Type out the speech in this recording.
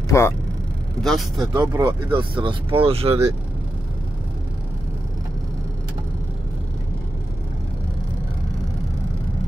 Pa da ste dobro i da ste raspoloženi.